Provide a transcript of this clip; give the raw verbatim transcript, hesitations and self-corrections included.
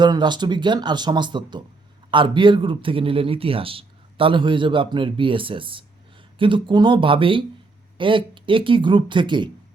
ধরেন রাষ্ট্রবিজ্ঞান আর সমাজতত্ত্ব, আর বিয়ের গ্রুপ থেকে নিলেন ইতিহাস, তাহলে হয়ে যাবে আপনার বিএসএস। কিন্তু কোনোভাবেই এক একই গ্রুপ থেকে।